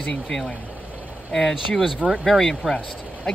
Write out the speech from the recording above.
Feeling. And she was very impressed.